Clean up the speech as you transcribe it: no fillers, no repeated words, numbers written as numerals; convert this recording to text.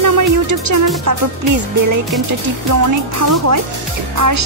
আমার ইউটিউব চ্যানেলে, তারপর প্লিজ বেল আইকনটা টিপলে অনেক ভালো হয়। আর